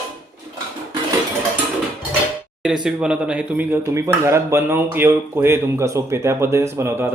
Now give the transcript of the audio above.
Recipe बनवताना हे तुम्ही पण घरात बनवू येऊ हे तुमका सोपे त्या पद्धतीनेच बनवता.